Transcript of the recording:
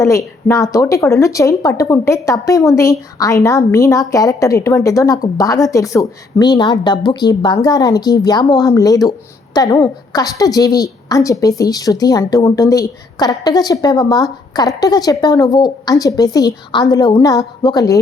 నా తోటి కొడలు చైన్ పట్టుకుంటే తప్పేముంది? ఆయన మీనా క్యారెక్టర్ ఎటువంటిదో నాకు బాగా తెలుసు. మీనా డబ్బుకి బంగారానికి వ్యామోహం లేదు, తను కష్టజీవి అని చెప్పేసి శృతి అంటూ ఉంటుంది. కరెక్ట్గా చెప్పావమ్మా, కరెక్ట్గా చెప్పావు నువ్వు అని చెప్పేసి అందులో ఉన్న ఒక లేడీ.